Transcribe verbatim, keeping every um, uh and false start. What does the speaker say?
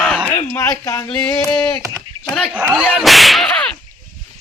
My કાંગલી, તને કીધું યાર.